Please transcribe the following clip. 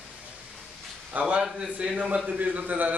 اول سه نمبر بیش گفته در.